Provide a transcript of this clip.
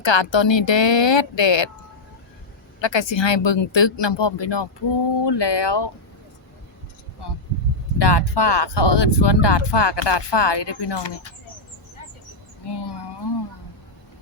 ກາດตอนนี้แดดแดด แล้วก็สิให้เบิ่งตึกนำพร้อมพี่น้องพู้นแล้ว ดาดฟ้าเขาเอิ้นสวนดาดฟ้าก็ดาดฟ้าอยู่เด้อพี่น้องนี่。